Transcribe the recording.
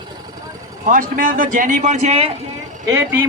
First match તો જેની પણ છે એ ટીમ.